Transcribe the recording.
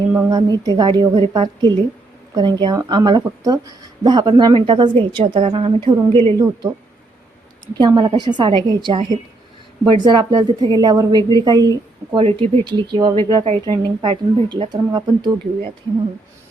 मग आम्ही ते गाडी वगैरे पार्क केली, कारण की आम्हाला फक्त 10-15 मिनटातच घ्यायच्या होत्या, कारण आम्ही ठरवून गेलेलो होतो की आम्हाला कशा साड्या घ्यायच्या आहेत. बट जर आपल्याला तिथे गेल्यावर वेगळी काही क्वालिटी भेटली किंवा वेगळं काही ट्रेंडिंग पॅटर्न भेटला, तर मग आपण तो घेऊयात हे म्हणून.